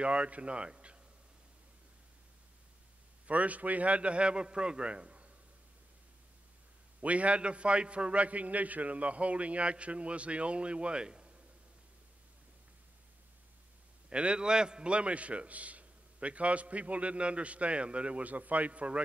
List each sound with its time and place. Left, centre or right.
0.0 s a man's voice: right
3.3 s a man's voice: right
7.0 s a man's voice: right
14.0 s a man's voice: right